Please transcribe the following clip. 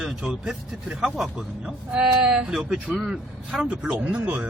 저 fast track 하고 왔거든요. 에. 근데 옆에 줄 사람도 별로 없는 거예요.